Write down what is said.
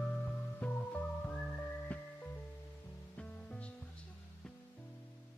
(no speech)